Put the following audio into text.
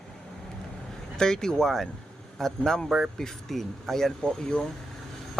31 at number 15. Ayan po yung